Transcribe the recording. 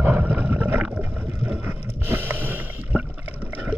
(no speech)